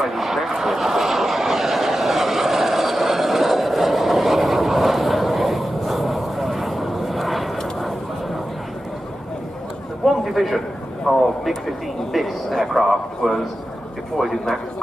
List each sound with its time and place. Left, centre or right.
0.0 s vehicle: centre
10.0 s a sound: centre
11.1 s speech: centre